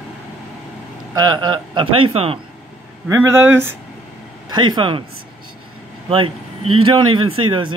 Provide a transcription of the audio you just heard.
A payphone. Remember those? Payphones. Like, you don't even see those.